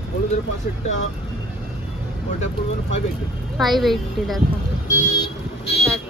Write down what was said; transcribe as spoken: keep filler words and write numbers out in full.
হলুদের পাশেরটা ওটা পড়বে five eighty. Five eighty. দেখো।